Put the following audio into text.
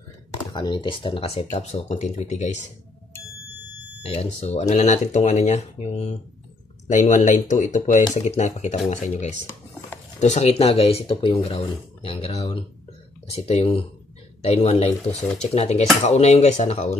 Naka ano yung tester, naka-set up. So continuity guys. Ayan, so ano lang natin tong ano niya, yung line 1, line 2. Ito po ay sa gitna, ipakita ko nga sa inyo guys. Ito sa gitna guys, ito po yung ground. Ayan, ground. Tapos ito yung line 1, line 2. So check natin guys, nakauna yung guys ha, nakauna.